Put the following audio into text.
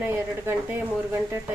2 ಗಂಟೆ 3 ಗಂಟೆ.